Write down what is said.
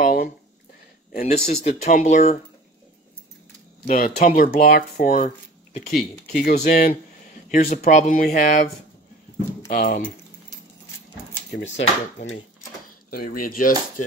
Column, and this is the tumbler block for the key. Key goes in. Here's the problem we have. Give me a second. Let me readjust.